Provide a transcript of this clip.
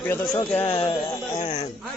প্রিয় দর্শক।